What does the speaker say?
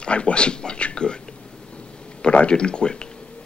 I wasn't much good, but I didn't quit.